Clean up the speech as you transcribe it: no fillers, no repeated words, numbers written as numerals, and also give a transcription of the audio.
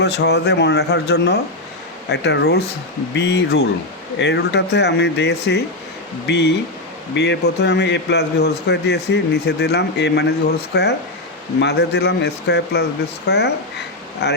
সহজে মনে রাখার জন্য একটা rules, B rule. এই রুলটাতে আমি দিয়েছি বি, বি এর প্রথমে আমি a plus b whole square দিয়েছি, নিচে দিলাম a minus b whole square, মাঝে দিলাম square plus B square, আর।